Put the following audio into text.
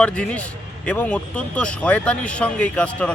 জিনিস এবং অত্যন্ত শয়তানির সঙ্গে এই কাজটা।